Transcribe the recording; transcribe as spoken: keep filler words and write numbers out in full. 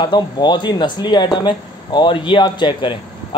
आता हूँ, बहुत ही नस्ली आइटम है और ये आप चेक करें।